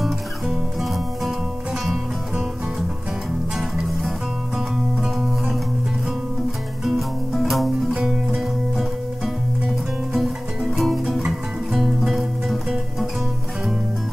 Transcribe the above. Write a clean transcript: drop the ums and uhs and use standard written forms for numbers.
(no speech)